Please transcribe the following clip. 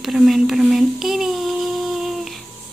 Permen-permen ini.